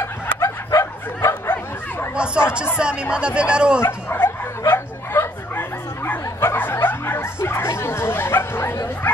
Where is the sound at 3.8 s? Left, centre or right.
Left.